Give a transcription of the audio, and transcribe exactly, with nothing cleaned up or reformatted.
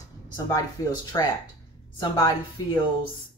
Somebody feels trapped. Somebody feels